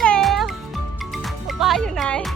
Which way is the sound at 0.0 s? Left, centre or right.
Centre.